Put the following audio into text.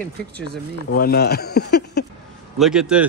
Pictures of me. Why not? Look at this.